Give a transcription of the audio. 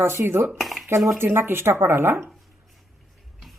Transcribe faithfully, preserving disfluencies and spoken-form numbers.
ಹಸಿದು ಕೆಲವರು ತಿನ್ನೋಕೆ ಇಷ್ಟಪಡಲ್ಲ.